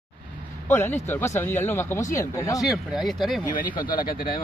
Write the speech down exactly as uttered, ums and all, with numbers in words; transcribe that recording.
Hola Néstor, vas a venir al Lomas como siempre, ¿no? Como siempre, ahí estaremos. Y venís con toda la cátedra de